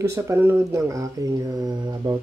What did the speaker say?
You sa panonood ng aking about.